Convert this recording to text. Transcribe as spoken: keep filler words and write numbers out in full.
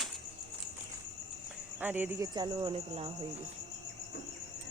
আর এদিকে চালও অনেক লাউ হয়ে গেছে।